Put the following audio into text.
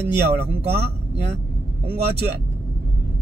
Nhiều là không có nhá, không có chuyện.